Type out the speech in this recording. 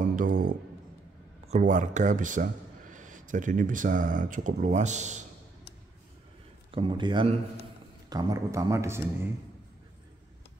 Untuk keluarga bisa. Jadi ini bisa cukup luas. Kemudian kamar utama di sini.